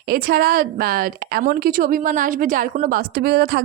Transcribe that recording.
এছাড়া এমন কিছু অভিমান আসবে যার কোনো বাস্তবিকতা থাকবে।